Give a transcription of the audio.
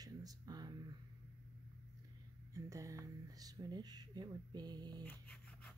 And then Swedish, it would be.